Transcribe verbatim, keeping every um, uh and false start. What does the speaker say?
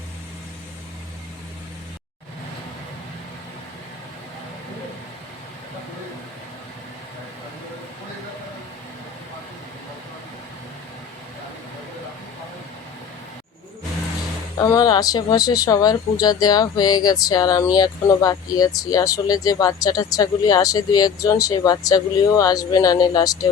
আমার আশেপাশে সবার পূজা দেওয়া হয়ে গেছে, আর আমি এখনও বাকি আছি। আসলে যে বাচ্চা টাচ্চাগুলি আসে দু একজন, সেই বাচ্চাগুলিও আসবে না নে লাস্টে।